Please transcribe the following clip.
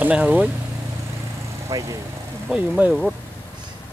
នេះរួច វាយគេ វាយមេរត់។